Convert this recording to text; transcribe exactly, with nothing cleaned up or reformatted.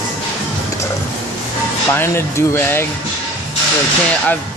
Buying a do-rag. I can't. I've.